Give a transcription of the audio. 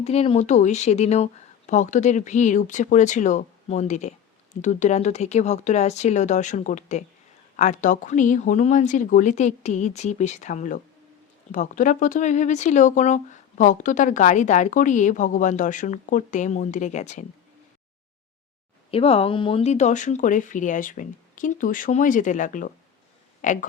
দিনের মতোই সেদিনও ভক্তদের ভিড় উপচে পড়েছিল মন্দিরে। দূর দূরান্ত থেকে ভক্তরা আসছিল দর্শন করতে। আর তখনই হনুমানজির গলিতে একটি জিপ এসে থামল। ভক্তরা প্রথমে ভেবেছিল কোনো ভক্ত তার গাড়ি দাঁড় করিয়ে ভগবান দর্শন করতে মন্দিরে গেছেন এবং মন্দির দর্শন করে ফিরে আসবেন। কিন্তু সময় যেতে লাগলো। এক।